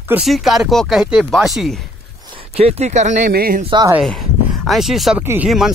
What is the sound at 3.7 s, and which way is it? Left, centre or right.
Speech, right.